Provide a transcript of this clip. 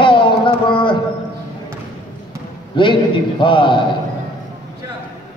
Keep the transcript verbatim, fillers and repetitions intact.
Foul number twenty-five.